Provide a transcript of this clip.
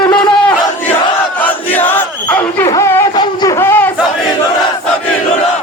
আল জিহাদ, আল জিহাদ। আল জিহাদ, আল জিহাদ। সাবিলুনা, সাবিলুনা।